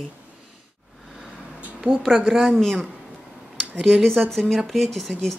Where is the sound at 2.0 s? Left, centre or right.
Centre.